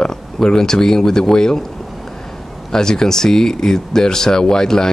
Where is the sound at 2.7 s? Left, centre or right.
Centre.